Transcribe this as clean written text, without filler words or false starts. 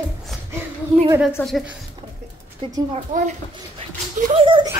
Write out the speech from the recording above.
Speaking part 1.